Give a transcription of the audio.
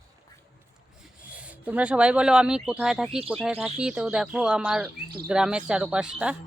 তোমরা সবাই বলো আমি কোথায় থাকি, কোথায় থাকি। তো দেখো আমার গ্রামের চারপাশটা।